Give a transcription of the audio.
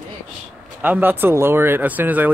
I'm about to lower it as soon as I leave.